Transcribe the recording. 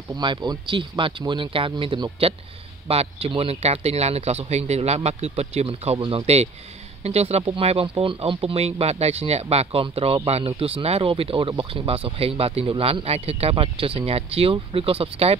ពុកម៉ែបងប្អូនជិះបាទជាមួយនឹងការមានទំនុកចិត្តបាទជាមួយនឹងការទិញឡាននៅក្រៅសុហេងទិញឡានបាទគឺពិតជាមិនខុសបំណងទេ។ អញ្ចឹងសម្រាប់ពុកម៉ែបងប្អូនអ៊ំពូមីងបាទដែលជាអ្នកបាទគាំទ្របាទនឹងទស្សនារាល់វីដេអូរបស់ខ្ញុំបាទសុហេងបាទទិញឡានអាចធ្វើការបាទចុចសញ្ញាជាវឬក៏ Subscribe។